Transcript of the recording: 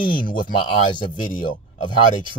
With my eyes a video of how they treat.